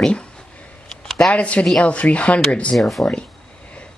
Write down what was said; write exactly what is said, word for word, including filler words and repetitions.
That is for the L three hundred zero forty.